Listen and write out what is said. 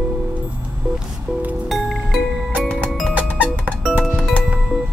(no speech)